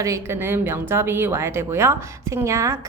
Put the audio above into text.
이끄는 명접이 와야 되고요. 생략.